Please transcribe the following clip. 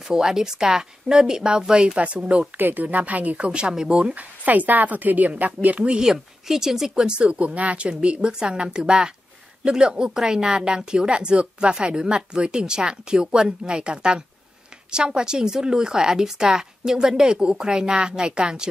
Phố Avdiivka, nơi bị bao vây và xung đột kể từ năm 2014, xảy ra vào thời điểm đặc biệt nguy hiểm khi chiến dịch quân sự của Nga chuẩn bị bước sang năm thứ ba. Lực lượng Ukraine đang thiếu đạn dược và phải đối mặt với tình trạng thiếu quân ngày càng tăng. Trong quá trình rút lui khỏi Avdiivka, những vấn đề của Ukraine ngày càng trở